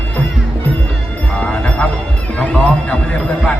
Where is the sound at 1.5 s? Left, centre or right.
Centre.